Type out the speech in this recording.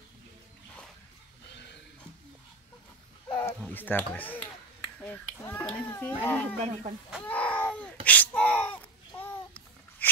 Ahí está, pues. Lo pones así.